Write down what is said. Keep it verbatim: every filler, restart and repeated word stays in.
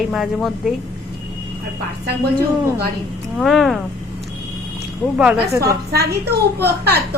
মাঝে মধ্যেই। আর পাট শাক বলছে উপকারী। হ্যাঁ, খুব ভালো খেতে। সব শাকই তো উপকার।